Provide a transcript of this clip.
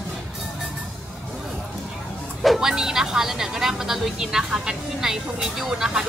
วันนี้นะคะเราเนี่ยก็ได้มาตะลุยกินนะคะ กันที่Nice to Meet You นะคะ